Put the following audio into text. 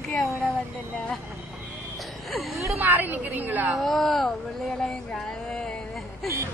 விட வந்துட்டேன். வீடு மாறி நிக்கிறீங்களா? ஓ, பிள்ளைகளையும்.